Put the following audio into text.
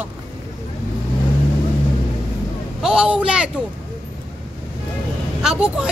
هو وولاده. ابوكوا.